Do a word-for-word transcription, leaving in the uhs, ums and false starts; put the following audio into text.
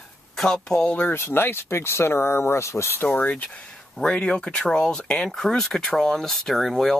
Cup holders, nice big center armrest with storage, radio controls, and cruise control on the steering wheel.